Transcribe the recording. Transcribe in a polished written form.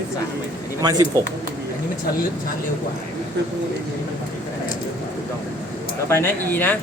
3อันนี้ มัน16 อันนี้มันชาร์จเร็วกว่า ถูกต้องต่อไปนะ E นะ